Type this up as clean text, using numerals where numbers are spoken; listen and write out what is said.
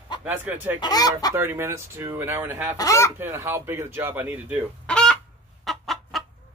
That's going to take anywhere from 30 minutes to an hour and a half or so, depending on how big of a job I need to do.